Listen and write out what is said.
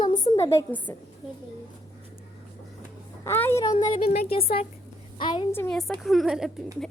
Mısın, bebek misin? Bebeğim. Hayır, onlara binmek yasak. Aylin'cim, yasak onlara binmek.